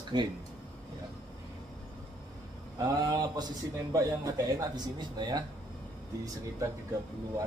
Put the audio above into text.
Screen ya. Posisi nembak yang agak enak di sini sebenarnya di sekitar 30-an.